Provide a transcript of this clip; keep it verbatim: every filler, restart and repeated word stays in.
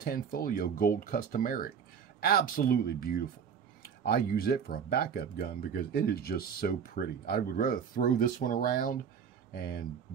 Tanfoglio Gold Customeric. Absolutely beautiful. I use it for a backup gun because it is just so pretty. I would rather throw this one around and